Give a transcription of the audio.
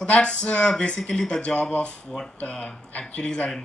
So that's basically the job of what actuaries are.